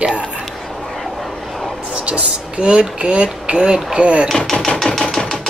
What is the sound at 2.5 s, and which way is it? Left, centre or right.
Speech, right.